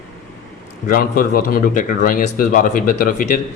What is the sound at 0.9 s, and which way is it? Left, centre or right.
Speech, left.